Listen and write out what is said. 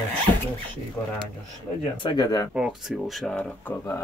Sebesség arányos legyen. Szegeden akciós árakkal vár.